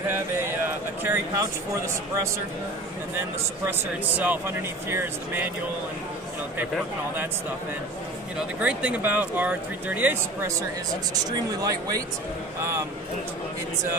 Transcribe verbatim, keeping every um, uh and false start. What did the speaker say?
Have a, uh, a carry pouch for the suppressor, and then the suppressor itself. Underneath here is the manual and you know, the paperwork Okay. and all that stuff. And you know, the great thing about our three thirty-eight suppressor is it's extremely lightweight. Um, it's uh,